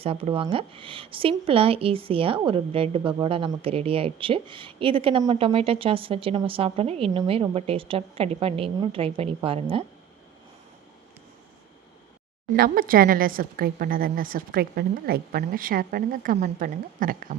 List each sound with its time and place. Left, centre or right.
0.0 s speech: right
12.5 s a woman's voice: right